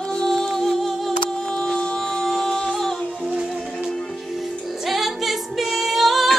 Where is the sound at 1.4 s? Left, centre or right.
Left.